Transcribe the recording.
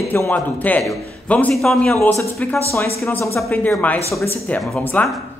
Um adultério? Vamos então à minha lousa de explicações que nós vamos aprender mais sobre esse tema. Vamos lá?